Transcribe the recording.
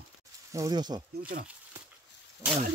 야, 어디 갔어? 여기 있잖아.